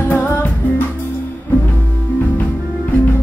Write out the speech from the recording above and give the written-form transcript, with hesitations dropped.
Love.